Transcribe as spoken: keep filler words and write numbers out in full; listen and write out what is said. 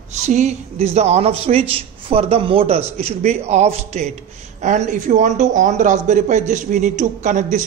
See, this is the on off switch for the motors. It should be off state. And if you want to on the Raspberry Pi, just we need to connect this.